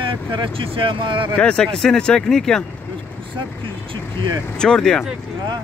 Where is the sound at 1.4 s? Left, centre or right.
Centre.